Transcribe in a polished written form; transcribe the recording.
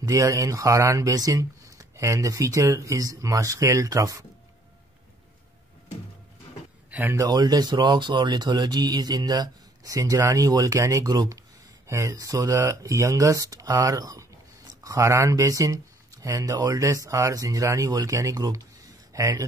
They are in Kharan Basin, and the feature is Mashkel Trough. And the oldest rocks or lithology is in the Sinjrani volcanic group. So the youngest are Kharan Basin and the oldest are Sinjrani volcanic group. And